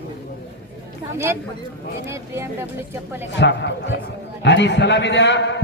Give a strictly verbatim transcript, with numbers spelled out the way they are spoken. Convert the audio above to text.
सांगतो आणि सलामी द्या.